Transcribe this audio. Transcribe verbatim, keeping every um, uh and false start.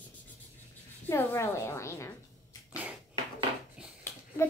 No, really, Elena. The